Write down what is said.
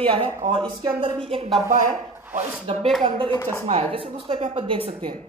लिया है और इसके अंदर भी एक डब्बा है और इस डब्बे के अंदर एक चश्मा है, जैसे दोस्तों आप यहाँ पर देख सकते हैं।